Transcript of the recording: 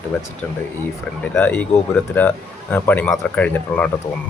വെച്ചിട്ടുണ്ട്. ഈ ഫ്രണ്ടിലെ ഈ ഗോപുരത്തിലെ പണി മാത്രം കഴിഞ്ഞിട്ടുള്ളതായിട്ട് തോന്നുന്നു.